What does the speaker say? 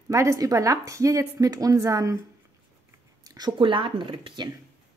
Weil das überlappt hier jetzt mit unseren Schokoladenrippchen.